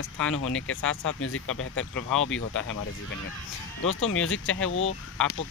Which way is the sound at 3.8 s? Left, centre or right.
Left.